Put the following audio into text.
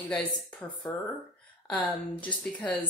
You guys prefer, just because.